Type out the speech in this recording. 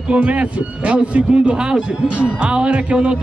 Começo, é o segundo round. A hora que eu não tô.